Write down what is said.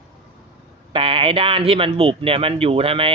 แต่ไอ้ด้านที่มันบุบเนี่ยมันอยู่ทำไม